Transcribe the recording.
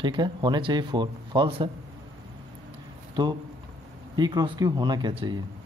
ठीक है, होने चाहिए 4, फॉल्स है। तो P cross Q होना क्या चाहिए?